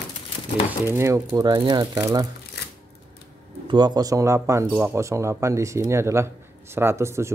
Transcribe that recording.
Di sini ukurannya adalah 208, 208 di sini adalah 170.